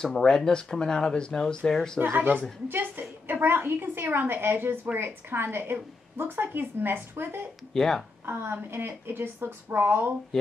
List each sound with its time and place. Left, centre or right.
0.0 s speech: centre
2.1 s a woman's voice: right
7.7 s speech: centre
8.3 s a woman's voice: right